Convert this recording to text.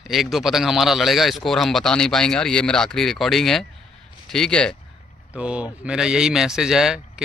एक दो पतंग हमारा लड़ेगा, स्कोर हम बता नहीं पाएंगे यार, ये मेरा आखिरी रिकॉर्डिंग है, ठीक है। तो मेरा यही मैसेज है कि।